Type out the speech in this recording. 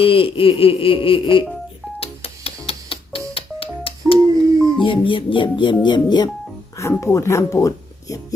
เงียบเงียบเงียบเงียบเงียบเงียบห้ามพูดห้ามพูดเงียบ